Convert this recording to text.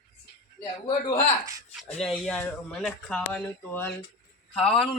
લે ઉવે ડોહા. અરે યાર, મને ખાવાનું તો હાલ. ખાવાનું.